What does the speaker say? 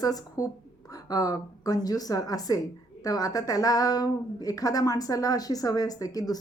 खूप कंजूस असेल तर आता त्याला एखाद्या माणसाला अशी सवय असते की.